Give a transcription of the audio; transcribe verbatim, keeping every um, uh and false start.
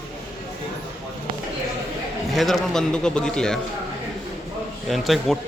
हे जर आपण बंदुका बघितल्या, यांचा एक मोठा.